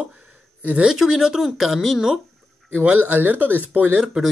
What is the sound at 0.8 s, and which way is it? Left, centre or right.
Speech, centre.